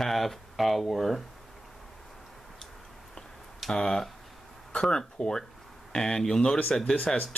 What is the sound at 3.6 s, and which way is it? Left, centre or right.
Speech, centre.